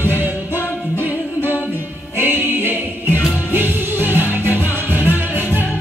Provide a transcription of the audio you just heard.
Pedal pump the rhythm of it, 88. You and I got.